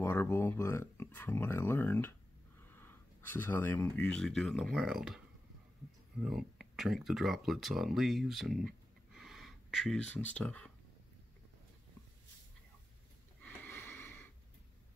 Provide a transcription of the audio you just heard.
Water bowl, but from what I learned, this is how they usually do it in the wild. They'll drink the droplets on leaves and trees and stuff.